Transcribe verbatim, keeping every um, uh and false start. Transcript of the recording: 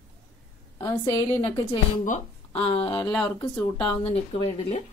സെയിലിനൊക്കെ ചെയ്യുമ്പോൾ എല്ലാവർക്കും സൂട്ടാവുന്ന നെക്ക് വേഡിൽ.